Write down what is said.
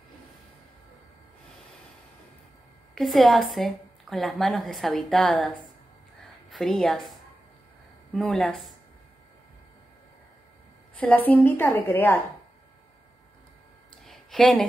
¿Qué se hace con las manos deshabitadas, frías, nulas? Se las invita a recrear. Génesis.